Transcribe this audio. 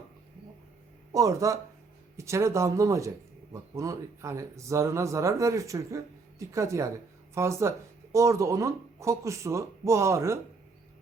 Orada içeri damlamayacak. Bak bunu hani zarına zarar verir çünkü. Dikkat yani. Fazla orada onun kokusu, buharı.